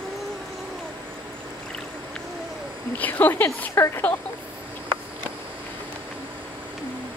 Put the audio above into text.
Going in circles.